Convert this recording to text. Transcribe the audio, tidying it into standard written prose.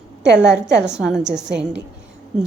తెల్లారి తలస్నానం చేసేయండి.